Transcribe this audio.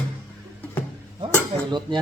Pulot niya.